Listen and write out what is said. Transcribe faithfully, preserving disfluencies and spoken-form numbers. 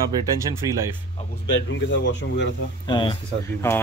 यहाँ पे tension free life. अब उस बेडरूम के साथ वॉशरूम वगैरह था, हाँ। इसके साथ भी। हाँ।